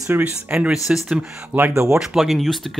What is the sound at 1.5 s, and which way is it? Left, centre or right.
Speech, centre.